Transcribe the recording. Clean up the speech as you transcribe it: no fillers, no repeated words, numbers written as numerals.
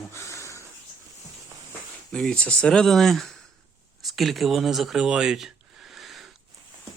Дивіться, зсередини, скільки вони закривають.